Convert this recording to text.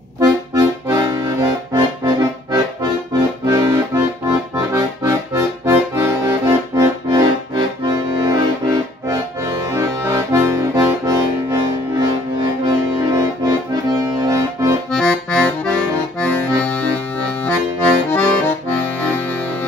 (no speech)